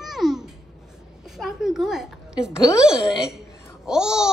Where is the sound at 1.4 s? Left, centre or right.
Centre.